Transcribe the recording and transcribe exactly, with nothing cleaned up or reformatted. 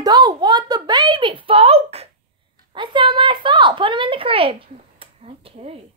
Don't want the baby, folk! That's not my fault. Put him in the crib. Okay.